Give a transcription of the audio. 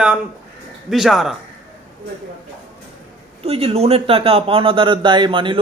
দিশাহারা। তো এই যে লোনের টাকা পাওনাদারের দায়ে, মানে।